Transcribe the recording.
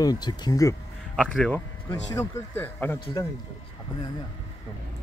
제 긴급. 아, 그래요? 그건 시동 끌 때. 아, 난 둘 다 내린 줄 알았지. 아니야.